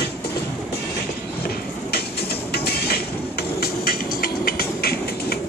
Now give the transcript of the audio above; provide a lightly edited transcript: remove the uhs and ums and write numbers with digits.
(no speech)